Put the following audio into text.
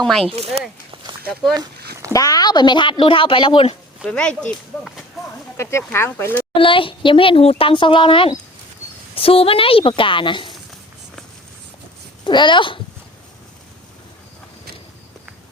ใหม่ พูดเลยเจ้าคุณ ดาวไปไม่ทัดดูเท่าไปแล้วพุ่น ไปแม่จิบก็เจ็บขาไปเลย เลย ยังไม่เห็นหูตังสักรอบนั้น สู้มันนะอีปากกานะ เร็วๆ